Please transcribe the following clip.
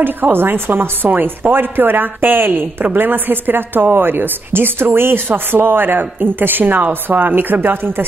Pode causar inflamações, pode piorar pele, problemas respiratórios, destruir sua flora intestinal, sua microbiota intestinal.